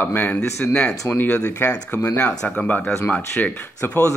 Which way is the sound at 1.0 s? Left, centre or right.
Left.